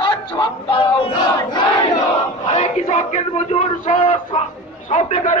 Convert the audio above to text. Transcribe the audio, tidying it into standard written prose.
জবাব দাও। আরে কৃষকের মজুর সব বেকার।